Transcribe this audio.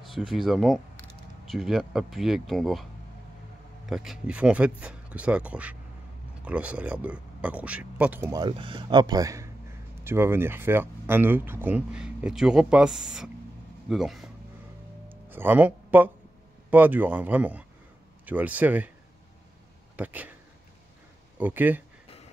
Suffisamment, tu viens appuyer avec ton doigt. Tac. Il faut en fait que ça accroche. Donc là, ça a l'air de accrocher pas trop mal. Après, tu vas venir faire un nœud tout con et tu repasses dedans. C'est vraiment pas dur, hein, vraiment. Tu vas le serrer. Tac. Ok.